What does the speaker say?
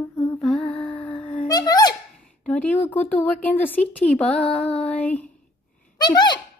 Bye. Daddy will go to work in the city. Bye.